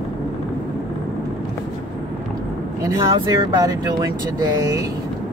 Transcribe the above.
And how's everybody doing today?